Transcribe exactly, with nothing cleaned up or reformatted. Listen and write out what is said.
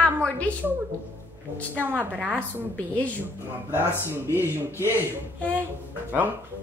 Amor, deixa eu te dar um abraço, um beijo. Um abraço, um beijo e um queijo? É. Vamos?